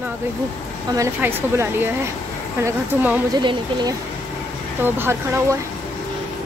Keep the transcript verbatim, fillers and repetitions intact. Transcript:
मैं आ गई हूँ और मैंने फाइज को बुला लिया है। मैंने कहा तुम आओ मुझे लेने के लिए, तो वो बाहर खड़ा हुआ है।